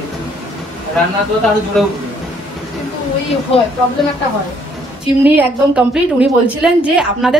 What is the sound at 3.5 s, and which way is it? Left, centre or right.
Speech, centre.